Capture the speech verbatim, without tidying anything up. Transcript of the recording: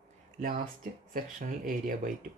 Last sectional area by two.